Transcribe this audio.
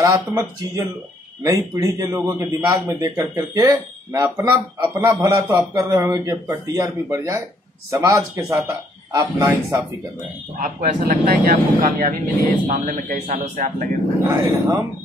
नकारात्मक चीजें नई पीढ़ी के लोगों के दिमाग में देकर करके ना अपना अपना भला तो आप कर रहे होंगे कि आपका टीआरपी बढ़ जाए, समाज के साथ आप नाइंसाफी कर रहे हैं। तो आपको ऐसा लगता है कि आपको कामयाबी मिली है इस मामले में? कई सालों से आप लगे हुए हैं। नहीं, हम।